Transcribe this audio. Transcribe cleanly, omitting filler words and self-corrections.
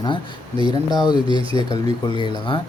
இந்த இரண்டாவது தேசிய கல்விக் கொள்கையில் தான்.